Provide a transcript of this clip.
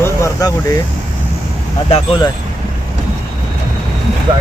रोज भरता कुठे? हा दाखवलाय.